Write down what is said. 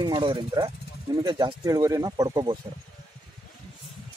ಮಾಡೋದ್ರಿಂದ ನಿಮಗೆ ಜಾಸ್ತಿ ಇಳುವರಿನ ಪಡ್ಕೋಬೋದು ಸರ್.